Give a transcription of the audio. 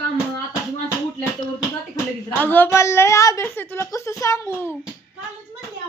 काम आताची माणसं उठल्या तर तू जाते का लगेच रानात? अगं, मला लय अभ्यास आहे, तुला कसं सांगू? कालच म्हणली.